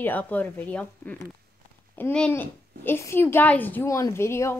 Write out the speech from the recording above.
To upload a video. And then if you guys do want a video,